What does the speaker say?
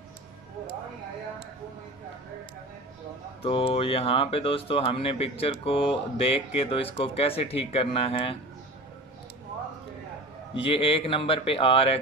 तो यहाँ पे दोस्तों हमने पिक्चर को देख के तो इसको कैसे ठीक करना है। ये एक नंबर पे आ रहा है।